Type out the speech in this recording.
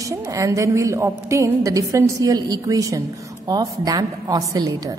And then we'll obtain the differential equation of damped oscillator.